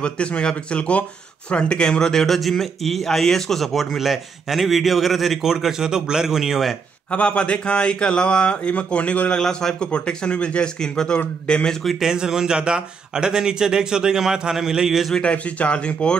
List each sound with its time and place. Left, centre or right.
0.0 s speech: left; by 6.8 s centre
7.1 s speech: left
9.4 s speech: centre
12.0 s speech: centre
15.3 s speech: left